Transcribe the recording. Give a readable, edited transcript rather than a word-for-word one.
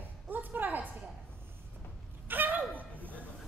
Let's put our heads together. Ow!